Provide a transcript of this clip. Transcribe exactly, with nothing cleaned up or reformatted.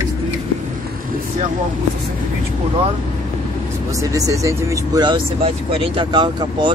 Descer a Rua Augusta cento e vinte por hora. Se você descer cento e vinte por hora, você bate quarenta carros, capota.